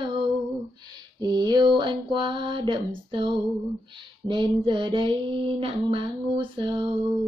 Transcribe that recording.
Vì yêu anh quá đậm sâu nên giờ đây nặng mang u sầu.